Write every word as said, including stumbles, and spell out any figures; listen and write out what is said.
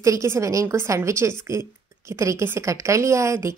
तरीके से मैंने इनको सैंडविचेस के तरीके से कट कर लिया है। देखिए।